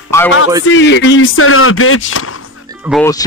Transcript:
I won't let see you, you son of a bitch. Bullshit.